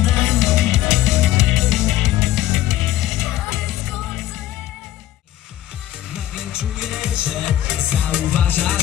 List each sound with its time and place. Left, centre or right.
0.0 s music: centre
6.1 s music: centre
8.3 s music: left